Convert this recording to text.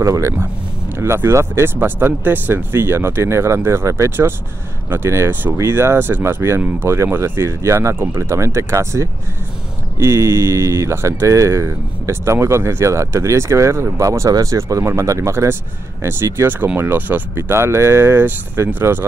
Problema. La ciudad es bastante sencilla, no tiene grandes repechos, no tiene subidas, es más bien, podríamos decir, llana completamente, casi. Y la gente está muy concienciada. Tendríais que ver, vamos a ver si os podemos mandar imágenes en sitios como en los hospitales, centros.